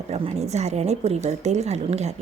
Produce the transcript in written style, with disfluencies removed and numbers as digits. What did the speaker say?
प्रमाणे झाऱ्याने पुरीवर तेल घालून घ्यावे.